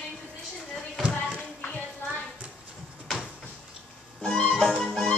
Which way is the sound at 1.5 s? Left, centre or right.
Left.